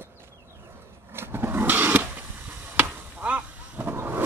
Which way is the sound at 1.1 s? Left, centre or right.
Right.